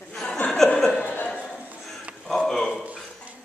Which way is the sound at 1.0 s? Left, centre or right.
Left.